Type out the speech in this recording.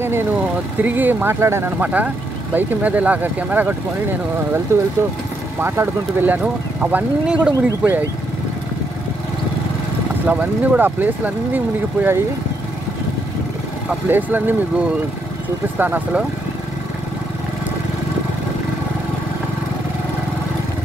నేను తిరిగి మాట్లాడాను అనమాట. బైక్ మీద ఇలాగ కెమెరా కట్టుకొని నేను వెళ్తూ వెళ్తూ మాట్లాడుకుంటూ వెళ్ళాను. అవన్నీ కూడా మునిగిపోయాయి. అసలు అవన్నీ కూడా ఆ ప్లేస్లు అన్నీ మునిగిపోయాయి. ఆ ప్లేస్లన్నీ మీకు చూపిస్తాను అసలు.